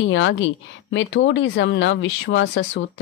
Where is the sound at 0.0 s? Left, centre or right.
Left.